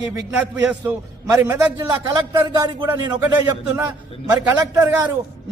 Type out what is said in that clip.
విజ్ఞప్తి చేస్తూ మరి మెదక్ జిల్లా కలెక్టర్ గారికి కూడా నేను ఒకటే చెప్తున్నా, మరి కలెక్టర్ గారు.